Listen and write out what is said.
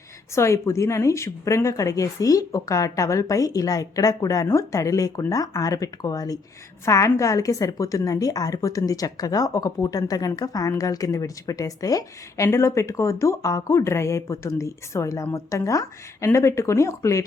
So ఈ పుదీనాని శుభ్రంగా కడిగేసి ఒక టవల్పై ఇలా ఎక్కడా కూడాను తడి లేకుండా ఆరబెట్టుకోవాలి. ఫ్యాన్ గాలికే సరిపోతుందండి, ఆరిపోతుంది చక్కగా. ఒక పూటంతా కనుక ఫ్యాన్ గాలి కింద విడిచిపెట్టేస్తే, ఎండలో పెట్టుకోవద్దు, ఆకు డ్రై అయిపోతుంది. సో ఇలా మొత్తంగా ఎండబెట్టుకొని ఒక ప్లేట్.